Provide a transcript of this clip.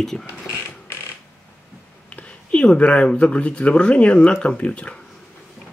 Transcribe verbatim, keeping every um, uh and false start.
И выбираем «Загрузить изображение на компьютер».